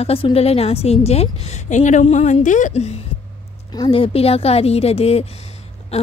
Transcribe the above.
சுண்டலை நான் செஞ்சேன். எங்களோட உம்மா வந்து அந்த பிலாக்கா அரியிறது.